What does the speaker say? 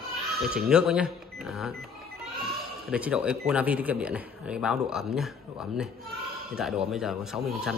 Để chỉnh nước nhá. Đó. Đây chế độ Econavi tiết kiệm điện này, đây báo độ ấm nhá, độ ấm này. Hiện tại độ ấm bây giờ có 60%